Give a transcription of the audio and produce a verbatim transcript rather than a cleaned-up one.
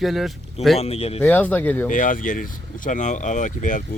Gelir. Dumanlı gelir. Beyaz da geliyor. Beyaz gelir. Uçan havadaki beyaz bu.